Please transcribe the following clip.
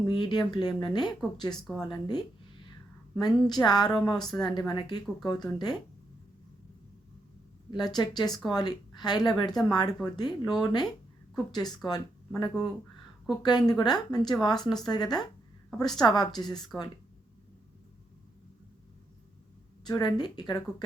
Medium ఫ్లేమ్లోనే cook చేసుకోవాలండి. మంచి ఆరోమా వస్తుందండి మనకి కుక్ అవుతుంటే. ఇలా చెక్ చేసుకోవాలి. హైలో పెడితే మాడిపోద్ది, లోనే కుక్ చేసుకోవాలి. మనకు కుక్ అయింది కూడా మంచి వాసన వస్తుంది కదా, అప్పుడు స్టవ్ ఆఫ్ చేసేసుకోవాలి. చూడండి ఇక్కడ కుక్.